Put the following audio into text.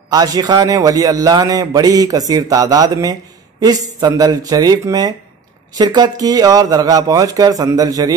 आशिकान वली अल्लाह ने बड़ी ही कसीर तादाद में इस संदल शरीफ में शिरकत की और दरगाह पहुंचकर संदल शरीफ।